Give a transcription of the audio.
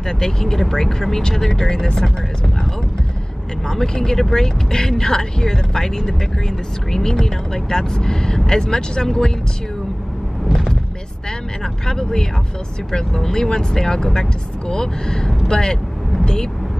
That they can get a break from each other during the summer as well. And mama can get a break and not hear the fighting, the bickering, the screaming, you know, like that's as much as I'm going to miss them, and I'll feel super lonely once they all go back to school, but they